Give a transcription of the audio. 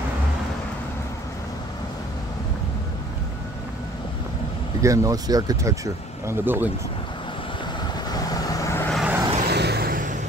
Again, notice the architecture on the buildings.